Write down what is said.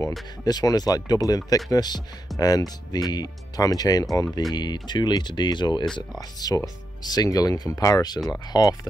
This one is like double in thickness, and the timing chain on the 2-litre diesel is sort of single in comparison, like half the